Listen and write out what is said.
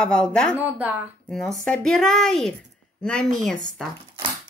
Да? Ну да. Ну, собирай их на место.